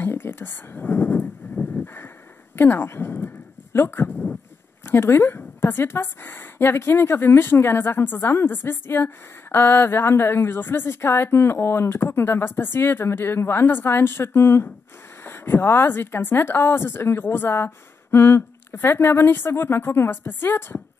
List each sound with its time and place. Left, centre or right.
0.0 s speech: left
1.8 s a sound: left
2.5 s a woman's voice: left